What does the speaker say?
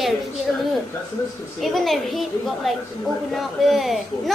Even their head got like open up there.